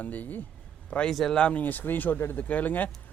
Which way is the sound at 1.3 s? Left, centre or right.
Left.